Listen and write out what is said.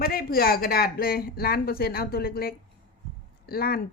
ไม่ได้เผื่อกระดาษเลย1,000,000%เอาตัวเล็กๆล้าน